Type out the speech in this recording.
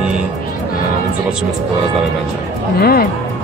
Więc zobaczymy, co to teraz dalej będzie.